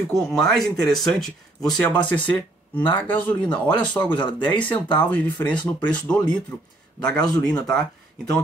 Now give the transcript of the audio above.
Ficou mais interessante você abastecer na gasolina. Olha só, gurizada, 10 centavos de diferença no preço do litro da gasolina, tá? Então